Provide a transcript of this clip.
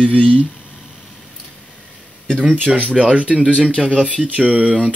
DVI. Et donc je voulais rajouter une deuxième carte graphique, un